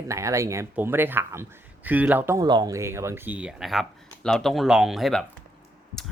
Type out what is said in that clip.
ไหนอะไรอย่างเงี้ยผมไม่ได้ถาม คือเราต้องลองเองอะบางทีอะนะครับ เราต้องลองให้แบบ